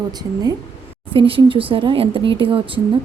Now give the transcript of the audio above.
వచ్చింది. ఫినిషింగ్ చూసారా ఎంత నీట్గా వచ్చిందో.